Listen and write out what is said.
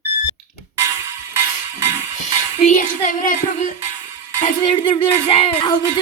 Я читаю.